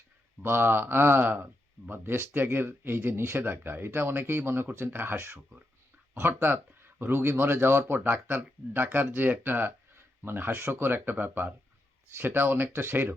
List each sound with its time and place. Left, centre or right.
0.4 s speech: right